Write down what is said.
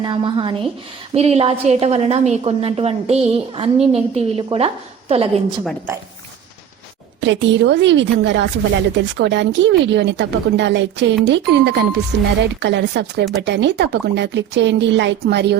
నమః అని మీరు ఇలా చేయటం వలన మీకున్నటువంటి అన్ని నెగిటివ్లు కూడా తొలగించబడతాయి. ప్రతిరోజు ఈ విధంగా రాశి ఫలాలు తెలుసుకోవడానికి వీడియోని తప్పకుండా లైక్ చేయండి. క్రింద కనిపిస్తున్న red colour subscribe బటన్ని తప్పకుండా క్లిక్ చేయండి. లైక్ మరియు